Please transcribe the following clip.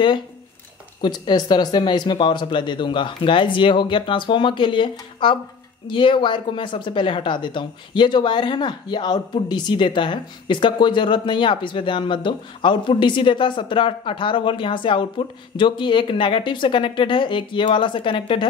कुछ इस तरह से मैं इसमें पावर सप्लाई दे दूंगा। गाइज ये हो गया ट्रांसफार्मर के लिए। अब ये वायर को मैं सबसे पहले हटा देता हूँ। ये जो वायर है ना, ये आउटपुट डीसी देता है, इसका कोई ज़रूरत नहीं है, आप इस पर ध्यान मत दो। आउटपुट डीसी देता है 17-18 वोल्ट यहाँ से आउटपुट, जो कि एक नेगेटिव से कनेक्टेड है, एक ये वाला से कनेक्टेड है।